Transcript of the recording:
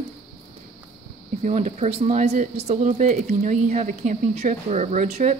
If you want to personalize it just a little bit, if you know you have a camping trip or a road trip.